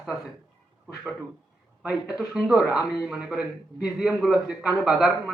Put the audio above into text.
আছে পুষ্পা 2। ভাই এত সুন্দর, আমি মনে করেন বিজিএম গুলো হচ্ছে কানে বাজার।